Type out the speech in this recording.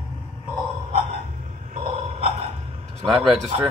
Does not register.